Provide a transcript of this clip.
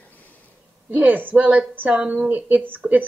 Yes, well, it's